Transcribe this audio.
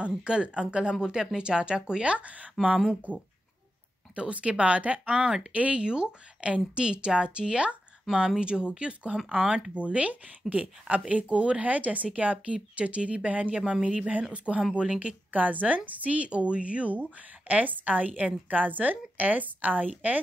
Uncle, uncle हम बोलते हैं अपने चाचा को या मामू को। तो उसके बाद है आंट, AUNT, चाची या मामी जो होगी उसको हम आंट बोलेंगे। अब एक और है, जैसे कि आपकी चचेरी बहन या ममेरी बहन, उसको हम बोलेंगे cousin, COUSIN, cousin, SISTER।